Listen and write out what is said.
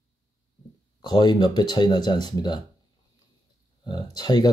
거의 몇 배 차이 나지 않습니다. 차이가.